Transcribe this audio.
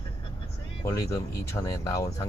권리금 2천에 나온.